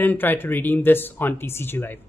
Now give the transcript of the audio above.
And try to redeem this on TCG Live.